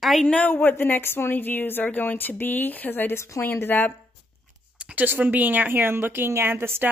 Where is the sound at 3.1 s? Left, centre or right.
Left.